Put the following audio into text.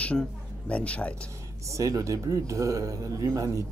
Menschheit. C'est le début de l'humanité.